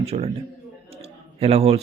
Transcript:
చూడండి ఎలా హోల్స్.